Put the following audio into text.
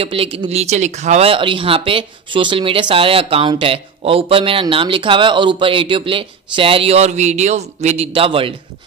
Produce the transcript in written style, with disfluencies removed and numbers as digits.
Play के नीचे लिखा हुआ है और यहाँ पे सोशल मीडिया सारे अकाउंट है और ऊपर मेरा नाम लिखा हुआ है और ऊपर ATO play share your video with the world।